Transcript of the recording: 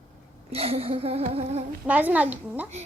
마지막입니다.